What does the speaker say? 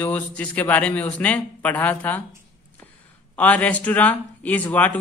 जिसके बारे में उसने पढ़ा था। और restaurant is what.